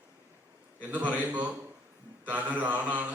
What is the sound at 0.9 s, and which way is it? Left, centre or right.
A man's voice, centre.